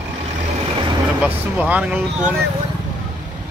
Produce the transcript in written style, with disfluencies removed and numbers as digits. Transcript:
അങ്ങനെ ബസ്സും വാഹനങ്ങളിലും പോകുന്ന.